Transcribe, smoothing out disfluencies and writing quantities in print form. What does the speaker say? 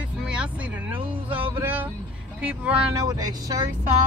For me, I see the news over there. People around there with their shirts off.